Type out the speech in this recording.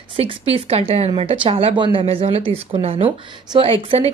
6 piece container అనమాట. చాలా బాగుంది, అమెజాన్లో తీసుకున్నాను. సో ఎగ్స్ అన్ని.